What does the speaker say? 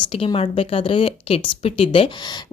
ಫಸ್ಟಿಗೆ ಮಾಡಬೇಕಾದ್ರೆ ಕೆಡಿಸ್ಬಿಟ್ಟಿದ್ದೆ.